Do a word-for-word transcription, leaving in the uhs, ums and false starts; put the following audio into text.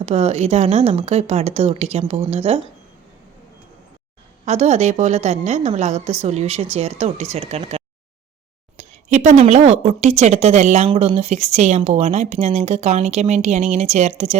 അപ്പോൾ ഇതാണ് നമുക്ക് ഇപ്പോൾ അടുത്തത് ഒട്ടിക്കാൻ പോകുന്നത്. അതും അതേപോലെ തന്നെ നമ്മളകത്ത് സൊല്യൂഷൻ ചേർത്ത് ഒട്ടിച്ചെടുക്കണം. ഇപ്പം നമ്മൾ ഒട്ടിച്ചെടുത്തതെല്ലാം കൂടെ ഒന്ന് ഫിക്സ് ചെയ്യാൻ പോവാണ്. ഇപ്പം ഞാൻ നിങ്ങൾക്ക് കാണിക്കാൻ വേണ്ടിയാണ് ഇങ്ങനെ ചേർത്ത്.